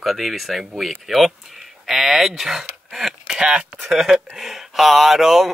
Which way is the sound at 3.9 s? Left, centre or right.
Centre.